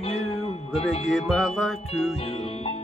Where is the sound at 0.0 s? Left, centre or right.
Left.